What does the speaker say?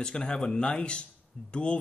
It's going to have a nice dual